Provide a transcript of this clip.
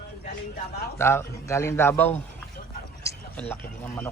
Galing Davao? Galing Davao. Ang laki din ng manok.